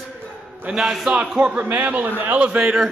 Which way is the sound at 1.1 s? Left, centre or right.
Right.